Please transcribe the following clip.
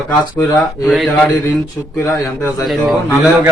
কাজ কইরা এই টাকাটি ঋণ শোধ কইরা এখান থেকে যাইতে হইব, নাহলে।